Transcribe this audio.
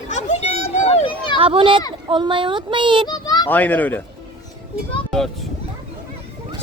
Abone olmayı unutmayın. Aynen öyle. 4.